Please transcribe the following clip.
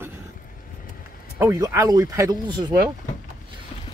Oh, you've got alloy pedals as well.